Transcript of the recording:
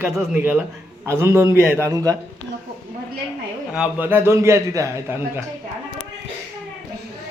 एकाचाच निघाला. अजून दोन बी आहेत, आणू का? नको, भरलेलं नाही होय. हा, नाही, दोन बी आहेत तिथे आहेत, आणू का? कच्चे आहेत, आणा.